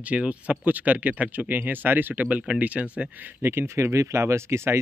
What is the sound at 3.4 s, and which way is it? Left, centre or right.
Speech, right.